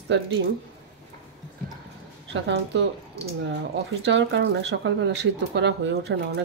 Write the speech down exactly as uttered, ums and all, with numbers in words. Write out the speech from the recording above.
তার ডিম সাধারণত অফিস যাওয়ার কারণে সকালবেলা সিদ্ধ করা হয়ে ওঠে না অনেক।